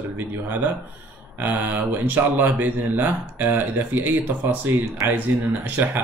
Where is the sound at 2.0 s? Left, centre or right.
Right.